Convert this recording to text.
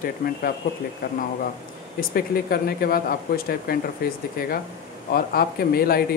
Statement पे आपको click करना होगा। इस पर क्लिक करने के बाद आपको इस टाइप का इंटरफेस दिखेगा और आपके मेल आईडी।